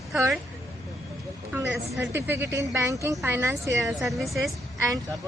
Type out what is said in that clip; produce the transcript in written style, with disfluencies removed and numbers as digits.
Third, certificate in banking finance services and.